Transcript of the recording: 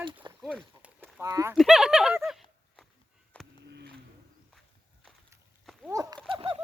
คุณปลา โอ้